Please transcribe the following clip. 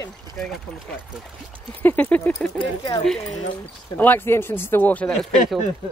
Going up on the platform. I liked the entrance to the water, that was pretty cool.